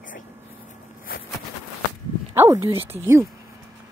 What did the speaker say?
I would do this to you.